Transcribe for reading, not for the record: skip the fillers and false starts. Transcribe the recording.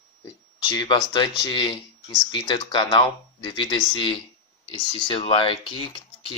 Eu tive bastante inscrito aí do canal devido a esse celular aqui, que